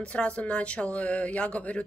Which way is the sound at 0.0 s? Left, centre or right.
Left.